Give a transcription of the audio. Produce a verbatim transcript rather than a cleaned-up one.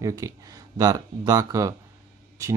E ok. Dar dacă